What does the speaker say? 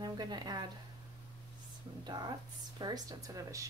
I'm going to add some dots first instead of a shape.